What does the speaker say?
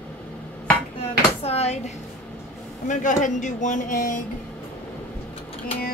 Set that aside. I'm going to go ahead and do one egg. And